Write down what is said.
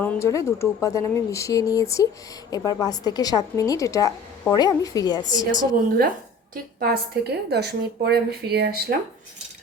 গরম জলে দুটো উপাদান আমি মিশিয়ে নিয়েছি। এবার 5 থেকে 7 মিনিট এটা পরে আমি ফিরে আসছি। এই দেখো বন্ধুরা, ঠিক 5 থেকে 10 মিনিট পরে আমি ফিরে আসলাম।